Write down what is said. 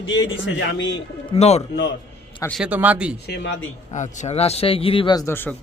দিয়ে দিছে যে আমি নর। নর। আর সে তো মাদি। সে মাদি। আচ্ছা, রাজশাহী গিরিবাজ দর্শক।